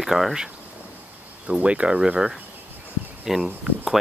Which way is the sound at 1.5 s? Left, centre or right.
Right.